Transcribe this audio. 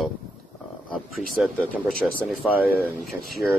I preset the temperature at 75, and you can hear